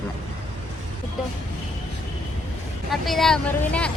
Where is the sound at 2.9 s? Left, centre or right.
Centre.